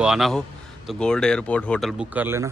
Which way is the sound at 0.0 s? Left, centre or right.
Centre.